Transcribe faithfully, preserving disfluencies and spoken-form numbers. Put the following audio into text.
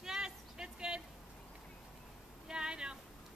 Yes, it's good. Yeah, I know.